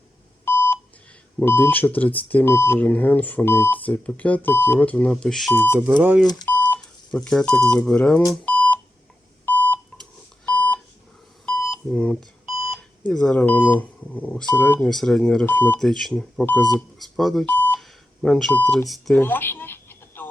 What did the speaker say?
Бо більше 30 мікрорентген фонить цей пакетик, і от вона пищить. Забираю пакетик, заберемо. От. І зараз воно середнє арифметичне. Покази спадуть менше 30. Мощность.